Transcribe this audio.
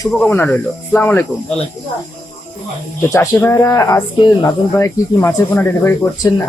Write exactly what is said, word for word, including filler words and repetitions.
শুভকামনা রইল। আসসালামু আলাইকুম। তো চাষি ভাইরা, আজকে নাজমুল ভাই কি কি মাছের পোনা ডেলিভারি করছেন।